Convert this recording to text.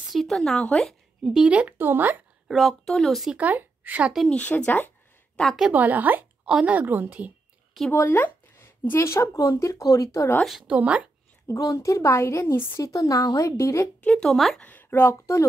নিঃসৃত না হয়ে ডিরেক্ট তোমার রক্ত লসিকার সাথে মিশে যায়, তাকে বলা হয় অনাল গ্রন্থি। কি বললাম? যেসব গ্রন্থির ক্ষরিত রস তোমার গ্রন্থির বাইরে নিঃসৃত না হয়ে ডিরেক্টলি তোমার রক্ত